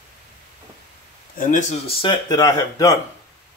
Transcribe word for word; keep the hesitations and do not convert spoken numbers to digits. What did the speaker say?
And this is a set that I have done.